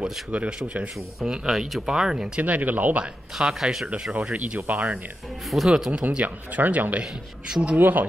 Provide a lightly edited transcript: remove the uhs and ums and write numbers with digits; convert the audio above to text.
我的车这个授权书，从1982年，现在这个老板他开始的时候是1982年，福特总统奖全是奖杯，书桌好像。